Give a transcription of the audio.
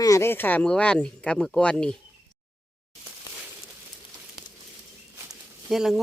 มาเด้อค่ะ มื้อวานกับมื้อก่อนนี่ เห็ดละโง